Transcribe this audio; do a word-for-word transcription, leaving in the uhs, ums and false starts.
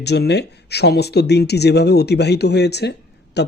জন্যে সমস্ত দিনটি যেভাবে অতিবাহিত হয়েছে তা।